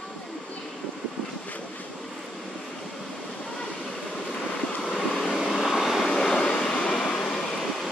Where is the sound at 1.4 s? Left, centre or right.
Left.